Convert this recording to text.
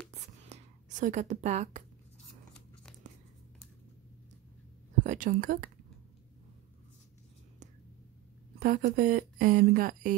So I got the back. I got Jungkook. Back of it, and we got a